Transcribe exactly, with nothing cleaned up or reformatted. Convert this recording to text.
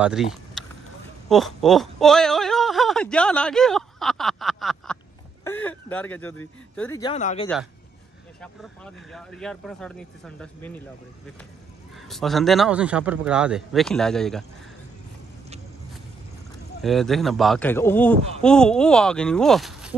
बहादरी। ओह ओह ओए ओए जान आ गए। डर गया चौधरी, चौधरी जान आगे जा। यार यार पर साढ़े नीचे सन डस्टबिन ही ला पड़े। और संदे ना उसने छापर पकड़ा दे, वेखी लै जाएगा। ए देखना बाग कहेगा। ओ ओ ओ आ गए नहीं वो।